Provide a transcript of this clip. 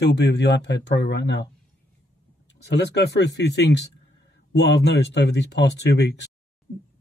Still be with the iPad Pro right now. So let's go through a few things what I've noticed over these past 2 weeks.